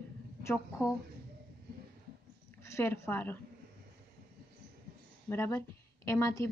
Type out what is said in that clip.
ચોખ્ખો ફેરફાર, બરાબર? એમાંથી.